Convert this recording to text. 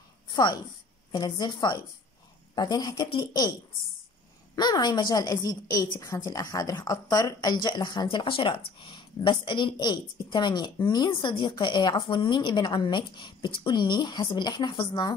5، بنزل 5. بعدين حكت لي 8، ما معي مجال أزيد 8 بخانة الآحاد، رح أضطر ألجأ لخانة العشرات. بسأل ال 8 الثمانية مين صديق، عفوا مين ابن عمك؟ بتقول لي حسب اللي إحنا حفظناه.